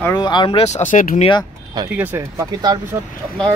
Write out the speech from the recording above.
আৰু আৰ্মৰেষ্ট আছে ধুনীয়া। ঠিক আছে, বাকী তাৰপিছত আপোনাৰ।